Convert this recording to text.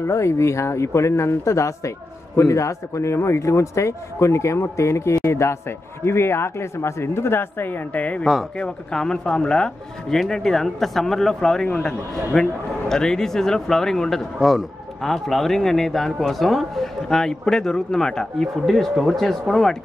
ఇవి ఈ పొలిన్ అంతా దాస్తాయి. కొన్ని దాస్తాయి, కొన్ని ఏమో ఇట్లు ఉంచుతాయి, కొన్నికేమో తేనెకి దాస్తాయి. ఇవి ఆకలేసిన అసలు ఎందుకు దాస్తాయి అంటే ఒకే ఒక కామన్ ఫార్ములా ఏంటంటే ఇదంతా సమ్మర్లో ఫ్లవరింగ్ ఉంటుంది, రైనీ సీజన్లో ఫ్లవరింగ్ ఉండదు. అవును. ఆ ఫ్లవరింగ్ అనే దానికోసం ఇప్పుడే దొరుకుతుందన్నమాట. ఈ ఫుడ్ని స్టోర్ చేసుకోవడం వాటికి.